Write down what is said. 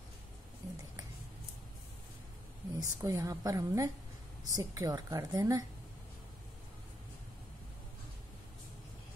ये देखें, इसको यहाँ पर हमने सिक्योर कर देना है।